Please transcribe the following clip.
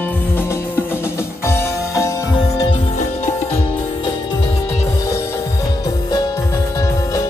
(no speech)